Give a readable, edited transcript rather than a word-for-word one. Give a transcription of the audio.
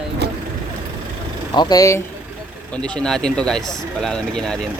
Okay. Kondisyon natin to, guys. Palalamigin natin.